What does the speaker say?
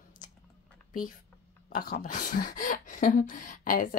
Beef, I can't pronounce it. It's